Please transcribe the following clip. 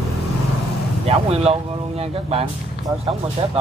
Giảo nguyên lô luôn nha các bạn, bao sống bao xếp.